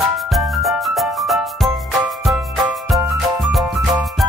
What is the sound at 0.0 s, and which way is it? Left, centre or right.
Music, centre.